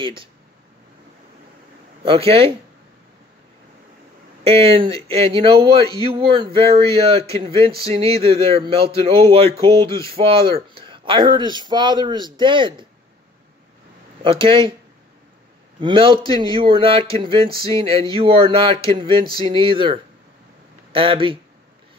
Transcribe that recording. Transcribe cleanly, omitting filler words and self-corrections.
Okay? And you know what? You weren't very convincing either there, Melton. Oh, I called his father. I heard his father is dead. Okay? Melton, you were not convincing, and you are not convincing either, Abby.